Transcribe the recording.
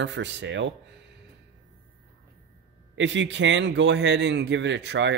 For sale. If you can, go ahead and give it a try.